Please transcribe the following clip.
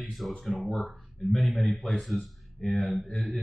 So it's going to work in many, many places, and it